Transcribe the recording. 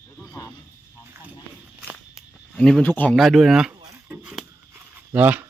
อันนี้บรรทุกของได้ด้วยนะ เหรอ?